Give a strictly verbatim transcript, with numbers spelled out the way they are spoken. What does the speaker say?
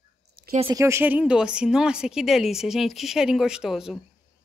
Que essa aqui é o cheirinho doce. Nossa, que delícia, gente. Que cheirinho gostoso.